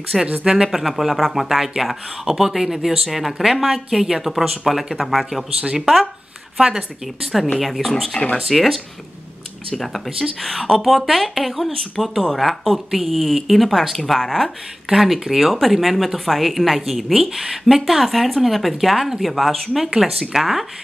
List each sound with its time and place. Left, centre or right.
0.4 s speech: centre
0.7 s speech: centre
7.5 s speech: centre
8.1 s speech: centre
8.5 s speech: centre
10.0 s speech: centre
10.4 s speech: centre
14.9 s speech: centre